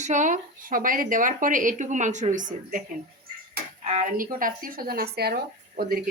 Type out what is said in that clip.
সবাই দেওয়ার পরে এইটুকু মাংস রয়েছে দেখেন। আর নিকট আত্মীয় স্বজন আছে আরো, ওদেরকে।